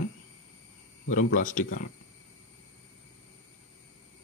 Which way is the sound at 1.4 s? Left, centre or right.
Left.